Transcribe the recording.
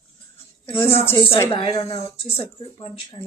What does it taste like? I don't know. It tastes like fruit punch, kind of.